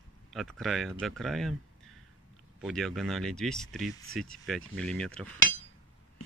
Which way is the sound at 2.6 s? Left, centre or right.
Centre.